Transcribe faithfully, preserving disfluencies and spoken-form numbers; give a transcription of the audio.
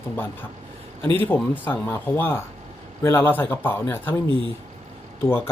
ตรงบานพับ อันนี้ที่ผมสั่งมาเพราะว่า เวลาเราใส่กระเป๋าเนี่ย ถ้าไม่มี ตัว